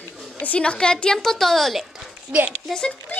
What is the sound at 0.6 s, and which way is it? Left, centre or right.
A woman's voice, left.